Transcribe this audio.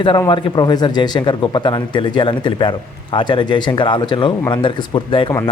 తరం వారికి ప్రొఫెసర్ జయశంకర్ గొప్పతనాన్ని తెలియజేయాలని తెలిపారు. ఆచార్య జయశంకర్ ఆలోచనలు మనందరికీ స్ఫూర్తిదాయకం అన్నారు.